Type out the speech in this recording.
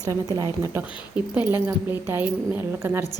ശ്രമത്തിലായിരുന്നു കേട്ടോ. ഇപ്പോൾ എല്ലാം കംപ്ലീറ്റായി, വെള്ളമൊക്കെ നിറച്ച്.